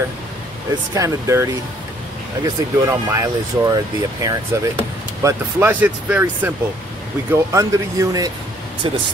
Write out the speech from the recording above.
It's kind of dirty. I guess they do it on mileage or the appearance of it. But to flush, it's very simple. We go under the unit to the